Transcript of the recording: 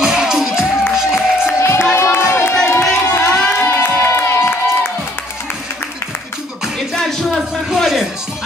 Как вам этот тайбрейк, а? И дальше у нас проходит.